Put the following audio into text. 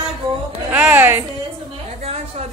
É.